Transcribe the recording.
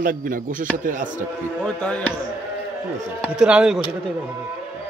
রাখবি না, গোশের সাথে আঁচ রাখবি। ওই তাই। ঠিক আছে। এটা রানের গোশ, এটা তো এরকম হবে।